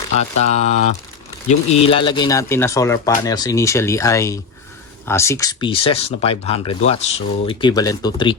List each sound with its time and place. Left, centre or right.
0.2 s speech: left